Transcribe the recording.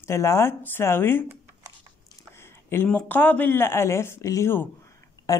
3 تساوي المقابل لألف اللي هو.